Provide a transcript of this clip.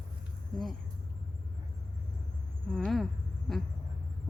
นี่